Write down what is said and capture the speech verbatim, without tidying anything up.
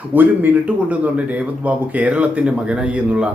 ഒരു മിനിറ്റ് കൊണ്ടെന്ന് പറഞ്ഞാൽ രേവത് ബാബു കേരളത്തിന്റെ മകനായി എന്നുള്ളതാണ്.